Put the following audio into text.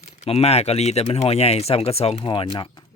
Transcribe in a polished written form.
มาม่าเกาหลีแต่มันห่อใหญ่ ส่ำกับสองห่อเนาะ